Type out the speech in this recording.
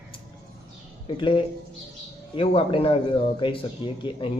એટલે એવું આપણે ના કહી શકીએ કે અહીં.